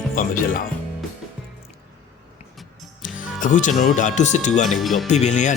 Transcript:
ဟိုမဖြစ်လာအောင်။အခုကျွန်တော်တို့ဒါ262ကနေပြီးတော့ပေပင်လေးက